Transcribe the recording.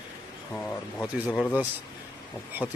और बहुत ही ज़बरदस्त और बहुत।